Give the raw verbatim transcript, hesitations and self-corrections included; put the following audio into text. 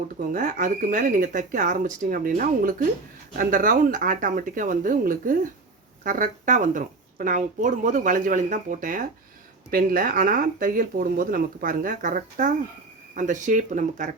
போட்டுக்கோங்க. அதுக்கு மேலே நீங்கள் தைக்க ஆரம்பிச்சிட்டிங்க அப்படின்னா உங்களுக்கு அந்த ரவுண்ட் ஆட்டோமேட்டிக்காக வந்து உங்களுக்கு கரெக்டாக வந்துடும். இப்போ நான் போடும்போது வளைஞ்சு வளைஞ்சு தான் போட்டேன் பெனில். ஆனால் தையல் போடும்போது நமக்கு பாருங்கள், கரெக்டாக அந்த ஷேப் நமக்கு கரெக்டாக.